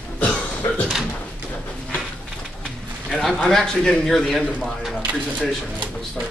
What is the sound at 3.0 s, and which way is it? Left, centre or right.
A man's voice, centre.